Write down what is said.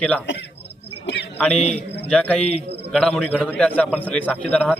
केला आणि ज्या काही घडामोडी घडत होत्या त्याचे आपण सगळे साक्षीदार आहात.